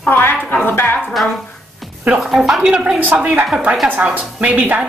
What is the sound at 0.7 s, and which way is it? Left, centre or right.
Speech, left.